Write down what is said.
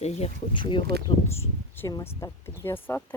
Я хочу його тут чимось так підв'язати.